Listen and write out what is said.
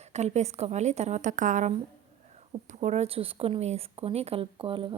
కలిపేసుకోవాలి. తర్వాత కారం ఉప్పు కూడా చూసుకొని వేసుకొని కలుపుకోవాలి.